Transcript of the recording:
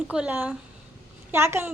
ಅನುಕೂಲ ಯಾಕಂಗೆ?